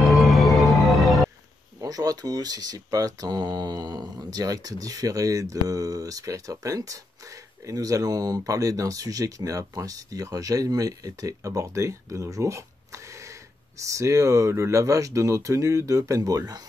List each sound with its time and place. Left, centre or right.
0.2 s music: centre
1.8 s speech: right